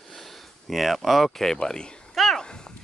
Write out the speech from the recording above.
Yeah, okay, buddy. Carl.